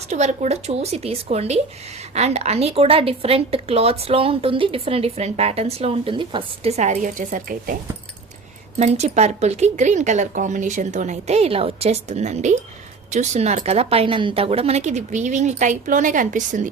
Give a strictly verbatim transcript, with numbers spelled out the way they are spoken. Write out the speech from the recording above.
వరకు కూడా చూసి తీసుకోండి. అండ్ అన్నీ కూడా డిఫరెంట్ క్లాత్స్లో ఉంటుంది, డిఫరెంట్ డిఫరెంట్ ప్యాటర్న్స్లో ఉంటుంది. ఫస్ట్ శారీ వచ్చేసరికి అయితే మంచి పర్పుల్కి గ్రీన్ కలర్ కాంబినేషన్తోనైతే ఇలా వచ్చేస్తుందండి. చూస్తున్నారు కదా, పైన అంతా కూడా మనకి ఇది వీవింగ్ టైప్లోనే కనిపిస్తుంది.